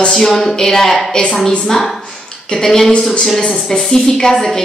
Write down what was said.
Era esa misma, que tenían instrucciones específicas de que